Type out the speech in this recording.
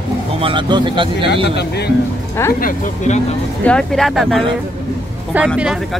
Como a las 12 casi se han ido. También. ¿Ah? Soy pirata. Yo soy pirata también. Como a las 12 casi.